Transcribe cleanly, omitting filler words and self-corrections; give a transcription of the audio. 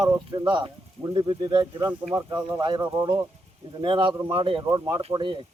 ವರ್ಷದಿಂದ ಗುಂಡಿ ಬಿದ್ದಿದೆ. ಕಿರಣ್ ಕುಮಾರ್ ಕಾಲದಲ್ಲಿ ಆಗಿರೋ ರೋಡು. ಇದನ್ನೇನಾದರೂ ಮಾಡಿ ರೋಡ್ ಮಾಡಿಕೊಡಿ.